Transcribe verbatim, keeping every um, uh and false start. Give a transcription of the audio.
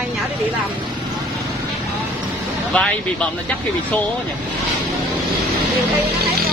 Nhỏ đi bị bầm. Vai bị bầm là chắc khi bị xô nhỉ. Nhiều khi nó thấy.